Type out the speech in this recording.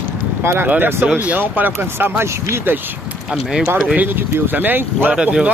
Para essa união, para alcançar mais vidas. Amém. Para o reino de Deus. Amém? Glória a Deus.